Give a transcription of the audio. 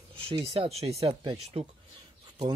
60-65 штук вполне.